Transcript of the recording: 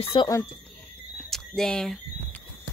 Something then.